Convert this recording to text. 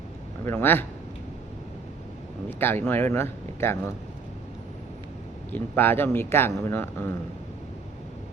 มาพี่น้องมา มีก้างนิดหน่อยด้วยเนาะ มีก้างเนาะ กินปลาย่อมมีก้างเนาะพี่น้อง